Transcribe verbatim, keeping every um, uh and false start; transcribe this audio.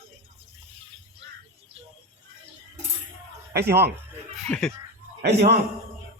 ไอ้สี่ห้อง ไอ้สี่ห้อง